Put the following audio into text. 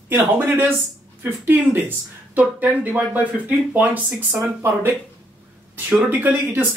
In how many days? 15 days. So 10 divided by 15, 0.67 per day. Theoretically, it is